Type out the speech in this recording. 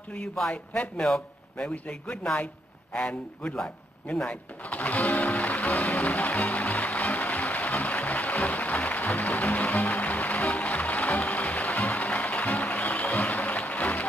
To you by Pet Milk, may we say good night and good luck. Good night.